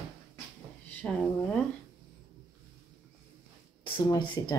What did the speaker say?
Shower. Somewhere to sit down.